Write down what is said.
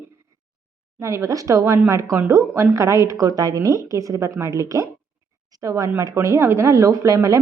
ನಾನಿವಾಗ stove on ಮಾಡಿಕೊಂಡು ಒಂದು ಕಡಾಯಿ ಇಟ್ಕೊಳ್ತಾ ಇದ್ದೀನಿ ಕೇಸರಿ ಬಾತ್ ಮಾಡಲಿಕ್ಕೆ. ಸ್ಟವ್ ಆನ್ ಮಾಡ್ಕೊಂಡಿದ್ದೀನಿ. ನಾವು ಇದನ್ನು ಲೋ ಫ್ಲೇಮಲ್ಲೇ.